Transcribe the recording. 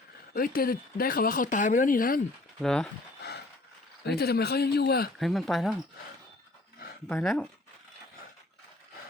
เอ้ยแต่ได้ข่าวว่าเขาตายไปแล้วนี่ท่าน เหรอ เอ้ยแต่ทำไมเขายังอยู่อ่ะ เฮ้ยมันไปแล้วมันไปแล้ว